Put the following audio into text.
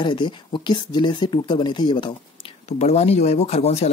रहे थे वो किस जिले से टूटकर बने थे ये बताओ। तो बड़वानी जो है वो खरगोन से अलग।